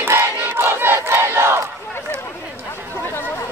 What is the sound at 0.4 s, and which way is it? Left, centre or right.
Battle cry, right.